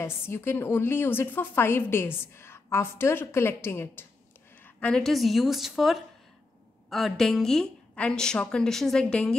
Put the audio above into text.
You can only use it for 5 days after collecting it. And it is used for dengue and shock conditions like dengue.